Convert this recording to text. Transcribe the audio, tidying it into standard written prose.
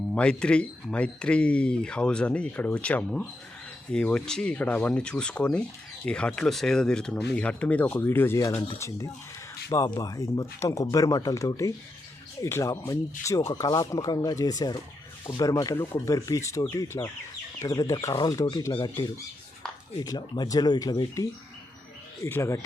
మైత్రి house అని ఇక్కడ వచ్చాము. ఈ వచ్చి ఇక్కడ అవన్నీ చూసుకొని ఈ హట్లో సేద తీరుతున్నాము. ఈ హట్టు మీద ఒక వీడియో చేయాలనిపించింది. బాబా ఇది మొత్తం కొబ్బరి మట్టలతోటి ఇట్లా మంచి ఒక కళాత్మకంగా చేశారు. కొబ్బరి మట్టలు, కొబ్బరి పీచు తోటి ఇట్లా పెద్ద పెద్ద కర్రలతోటి ఇట్లా కట్టారు. ఇట్లా మధ్యలో ఇట్లా పెట్టి ఇట్లా కట్టి.